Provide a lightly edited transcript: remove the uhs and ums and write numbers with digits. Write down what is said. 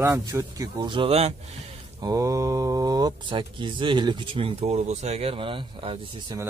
Ham чётко кожа dan. Hop, 853 ming to'g'ri bo'lsa agar, mana audio sistemalar.